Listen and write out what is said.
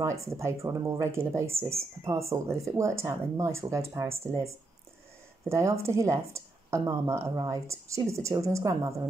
Write for the paper on a more regular basis. Papa thought that if it worked out, they might all go to Paris to live. The day after he left, Amama arrived. She was the children's grandmother and